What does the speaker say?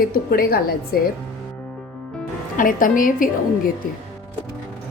तुकडे घालायचे आहेत आणि आता मी हे फिरवून घेते.